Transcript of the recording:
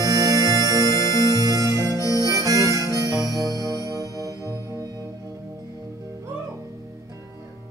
(no speech)